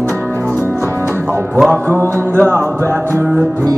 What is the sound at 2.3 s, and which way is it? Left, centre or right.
Music, right.